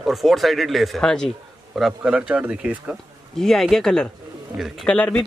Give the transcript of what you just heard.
और 4 sided less है। हाँ जी। और आप कलर चार्ट देखिए इसका, ये आएगा कलर, ये देखिए। कलर भी।